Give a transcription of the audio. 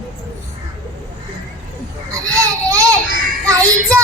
अरे अरे, गाईचं.